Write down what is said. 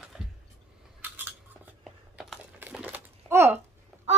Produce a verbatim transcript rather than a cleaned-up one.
Oh.